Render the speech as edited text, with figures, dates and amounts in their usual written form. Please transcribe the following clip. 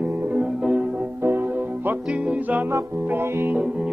Ha tűz a napfény.